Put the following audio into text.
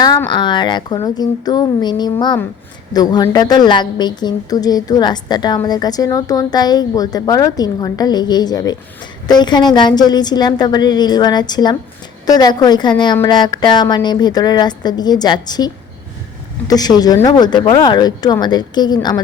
আর এখনও কিন্তু মিনিমাম 2 ঘন্টা তো লাগবেই, কিন্তু যেহেতু রাস্তাটা আমাদের কাছে নতুন তাই বলতে পারো 3 ঘন্টা লেগেই যাবে। তো এখানে গান চালিয়েছিলাম, তারপরে রিল বানাচ্ছিলাম। তো দেখো এখানে আমরা একটা মানে ভেতরের রাস্তা দিয়ে যাচ্ছি, তো সেই জন্য বলতে পারো আরও একটু আমাদেরকে।